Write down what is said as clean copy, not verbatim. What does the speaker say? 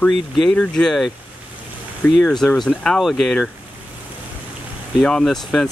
Freed Gator Jay. For years there was an alligator beyond this fence.